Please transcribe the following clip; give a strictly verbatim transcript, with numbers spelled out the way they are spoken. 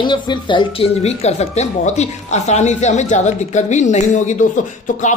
फिर cell change भी कर सकते हैं बहुत ही आसानी से, हमें ज़्यादा दिक्कत भी नहीं होगी दोस्तों। तो काफी।